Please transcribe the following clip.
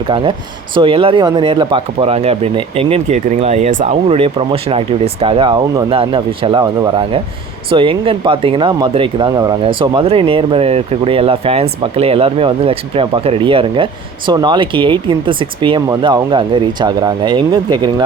இருக்காங்க. ஸோ எல்லாரையும் வந்து நேரில் பார்க்க போகிறாங்க அப்படின்னு எங்கேன்னு கேட்குறீங்களா? எஸ், அவங்களுடைய ப்ரொமோஷன் ஆக்டிவிட்டீஸ்க்காக அவங்க வந்து அன்அஃபிஷியலாக வந்து வராங்க. ஸோ எங்கன்னு பார்த்தீங்கன்னா மதுரைக்கு தாங்க வராங்க. ஸோ மதுரை நேர்மையில் இருக்கக்கூடிய எல்லா ஃபேன்ஸ் மக்களே எல்லாருமே வந்து லக்ஷ்மி பிரியா பார்க்க ரெடியாக இருங்க. ஸோ நாளைக்கு 18th 6 PM வந்து அவங்க அங்கே ரீச் ஆகுறாங்க. எங்கன்னு கேட்குறீங்களா?